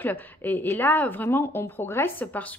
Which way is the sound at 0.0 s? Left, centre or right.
Centre.